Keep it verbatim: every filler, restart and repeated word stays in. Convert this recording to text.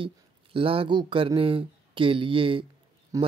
लागू करने के लिए।